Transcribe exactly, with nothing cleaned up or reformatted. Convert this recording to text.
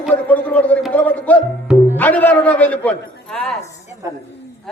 కొడుకులు పట్టుకొని బిడ్డలు పట్టుకొని అడివారు వెళ్ళిపోండి.